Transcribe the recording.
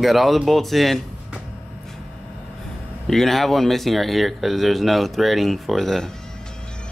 Got all the bolts in. You're gonna have one missing right here because there's no threading for the